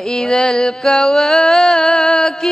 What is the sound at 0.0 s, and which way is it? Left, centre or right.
Mantra, centre.